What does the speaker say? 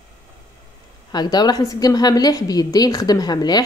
هكذا، وراح نسقمها مليح بيدي، نخدمها مليح.